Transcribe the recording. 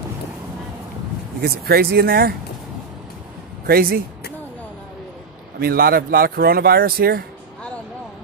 Is it crazy in there? Crazy? No, not really. I mean, a lot of coronavirus here? I don't know.